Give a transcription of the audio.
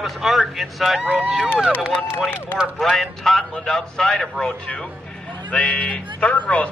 Art inside row 2, and then the 124 Brian Totland outside of row 2. The third row is